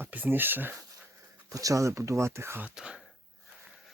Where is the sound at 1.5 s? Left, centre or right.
Right.